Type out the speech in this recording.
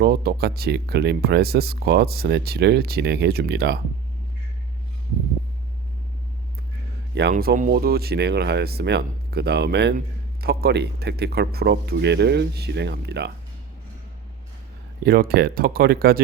똑같이 clean press, 스쿼트, snatch를 진행해 줍니다. 양손 모두 진행을 하였으면 그 다음엔 턱걸이 tactical pull-up 두 개를 실행합니다. 이렇게 턱걸이까지.